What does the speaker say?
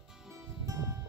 (no speech)